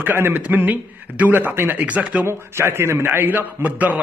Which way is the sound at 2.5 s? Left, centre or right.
Right.